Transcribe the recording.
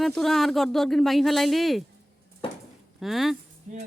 তোরা আঁর ঘর দুয়ারগিন ভাঙি ফেলাইলি? হ্যাঁ?